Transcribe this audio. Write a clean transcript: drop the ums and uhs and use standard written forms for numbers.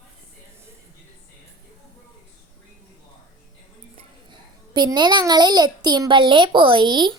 പിന്നെ ഞങ്ങൾ ലത്തീൻ പള്ളിയിൽ പോയി.